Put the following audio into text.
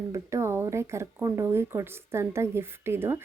ಅಂದ್ಬಿಟ್ಟು ಅವರೇ ಕರ್ಕೊಂಡೋಗಿ ಕೊಡಿಸಿದಂಥ ಗಿಫ್ಟ್ ಇದು.